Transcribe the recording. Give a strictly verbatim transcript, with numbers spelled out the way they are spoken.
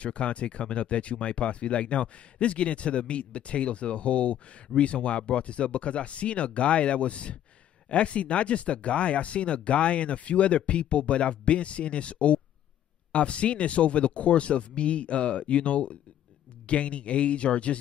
Content coming up that you might possibly like. Now, let's get into the meat and potatoes of the whole reason why I brought this up, because I seen a guy that was actually not just a guy. I seen a guy and a few other people, but I've been seeing this over. I've seen this over the course of me, uh, you know, gaining age or just